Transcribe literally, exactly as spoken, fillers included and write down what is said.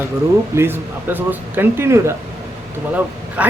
करू. प्लीज आपल्यासोबत कंटिन्यू राहा. तुम्हाला काय.